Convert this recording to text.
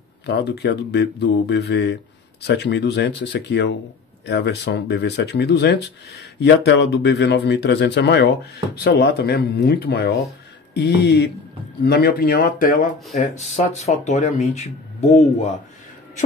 tá, do que a do BV7200. Esse aqui é a versão BV7200 e a tela do BV9300 é maior. O celular também é muito maior e, na minha opinião, a tela é satisfatoriamente boa. Deixa